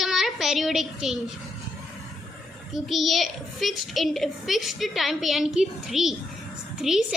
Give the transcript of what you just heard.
हमारा periodic change, क्योंकि ये फिक्स्ड टाइम पे, यानी कि 3।